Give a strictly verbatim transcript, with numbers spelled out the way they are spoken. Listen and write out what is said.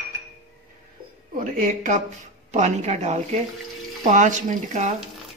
और एक कप पानी का डाल के पाँच मिनट का।